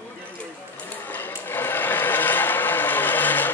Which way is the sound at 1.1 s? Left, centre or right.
Left.